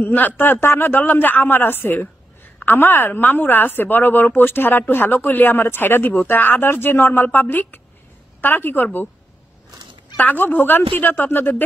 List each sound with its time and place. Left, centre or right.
0.0 s speech: left
10.1 s speech: left